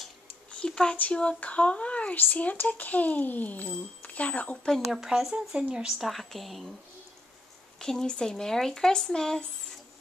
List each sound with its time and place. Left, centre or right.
0.5 s speech: centre
0.9 s a child's voice: left
4.9 s a woman's voice: centre
5.3 s speech: centre
5.9 s a woman's voice: centre
7.8 s speech: centre